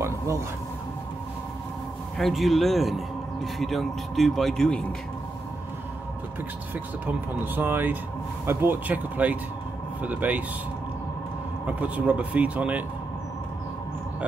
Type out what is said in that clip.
Well, how do you learn if you don't do by doing? So fix the pump on the side. I bought Checkerplate for the base. I put some rubber feet on it.